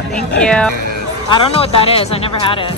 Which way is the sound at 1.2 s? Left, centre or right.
Centre.